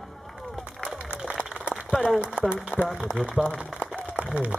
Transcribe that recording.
Ba-da-ba-ba-ba-ba.